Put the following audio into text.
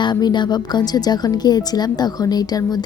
আমি নবাবগঞ্জে যখন গিয়েছিলাম তখন এইটার মধ্যে।